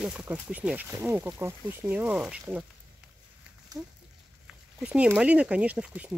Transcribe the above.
Ну, какая вкусняшка. Ну, какая вкусняшка. На. Вкуснее малина, конечно, вкуснее.